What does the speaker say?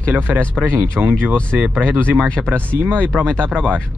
Que ele oferece pra gente, onde você, pra reduzir marcha pra cima e pra aumentar pra baixo.